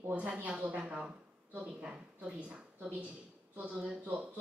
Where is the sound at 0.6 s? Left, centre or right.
Right.